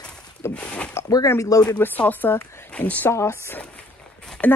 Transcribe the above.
We're gonna be loaded with salsa and sauce. And